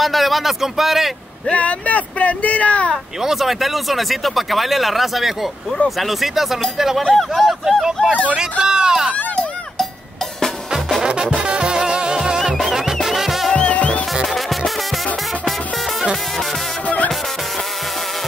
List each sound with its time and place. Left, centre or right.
0.0 s speech: centre
1.5 s speech: left
3.2 s speech: centre
8.4 s speech: centre
11.0 s music: centre
12.5 s music: centre
13.5 s music: left
14.2 s music: centre
16.8 s music: left